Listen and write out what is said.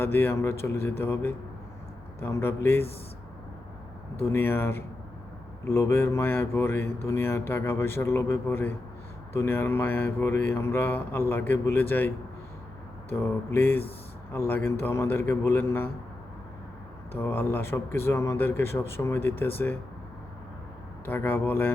দিয়ে আমরা চলে যেতে হবে। তো আমরা প্লিজ দুনিয়ার লোভের মায়ায় পড়ে, দুনিয়ার টাকা পয়সার লোভে পড়ে, দুনিয়ার মায়ায় পড়ে আমরা আল্লাহকে ভুলে যাই। তো প্লিজ আল্লাহ কিন্তু আমাদেরকে ভুলেন না। তো আল্লাহ সব কিছু আমাদেরকে সব সময় দিতেছে, টাকা বলেন।